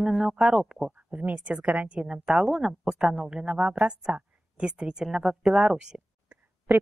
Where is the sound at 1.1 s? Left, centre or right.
Right; by 6.0 s centre.